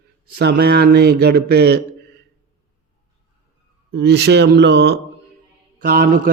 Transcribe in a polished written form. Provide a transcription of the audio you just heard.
సమయాన్ని గడిపే విషయంలో కానుక.